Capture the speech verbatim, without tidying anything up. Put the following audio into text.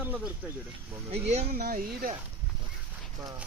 దొరుకుతాయి చూడు. ఏమన్నా ఈడ.